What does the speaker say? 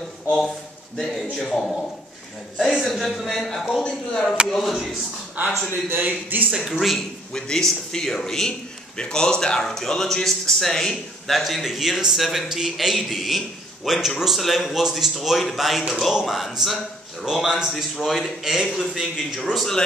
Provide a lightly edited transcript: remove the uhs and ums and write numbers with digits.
Of the Ecce Homo. Ladies and gentlemen, according to the archaeologists, actually they disagree with this theory because the archaeologists say that in the year 70 AD, when Jerusalem was destroyed by the Romans destroyed everything in Jerusalem.